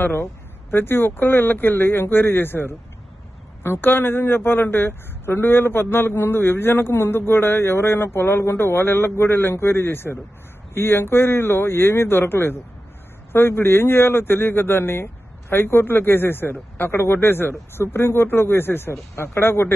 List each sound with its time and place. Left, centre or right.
0.0 s speech: left